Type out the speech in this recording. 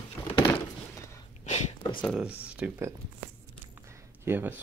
This is stupid. You have a